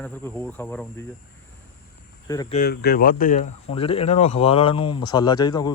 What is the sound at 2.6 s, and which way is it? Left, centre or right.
Speech, left.